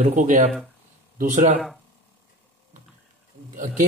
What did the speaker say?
रुकोगे आप। दूसरा, के।